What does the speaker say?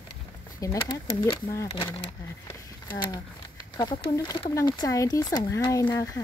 เห็นไหมคะคนเยอะมากเลยนะคะ ขอบพระคุณทุกๆกำลังใจที่ส่งให้นะคะ